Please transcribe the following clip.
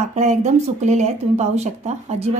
पाकळ्या एकदम सुकलेल्या आहेत, तुम्ही पाहू शकता, अजिबात.